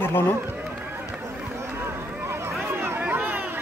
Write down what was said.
Lo no.